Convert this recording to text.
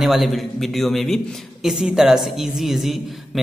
वाले वीडियो में भी इसी तरह से इजी इजी।